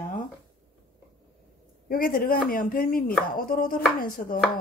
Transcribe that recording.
요게 들어가면 별미입니다. 오돌오돌 하면서도.